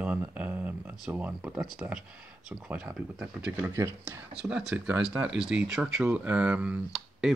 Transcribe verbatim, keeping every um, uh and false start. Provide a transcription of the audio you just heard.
On um, and so on. But that's that. So I'm quite happy with that particular kit. So that's it, guys. That is the Churchill um,